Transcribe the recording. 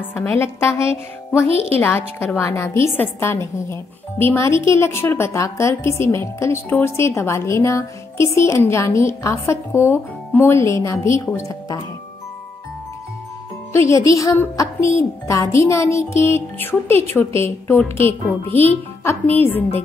समय लगता है, वहीं इलाज करवाना भी सस्ता नहीं है। बीमारी के लक्षण बताकर किसी मेडिकल स्टोर से दवा लेना किसी अनजानी आफत को मोल लेना भी हो सकता है। तो यदि हम अपनी दादी नानी के छोटे छोटे टोटके को भी अपनी जिंदगी